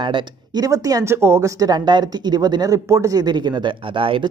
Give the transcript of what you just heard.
25 August 2020 report ചെയ്തിരിക്കുന്നത്. അതായത്